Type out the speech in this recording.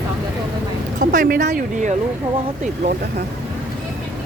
เขาไปไม่ได้อยู่ดีอะลูก เพราะว่าเขาติดรถนะคะ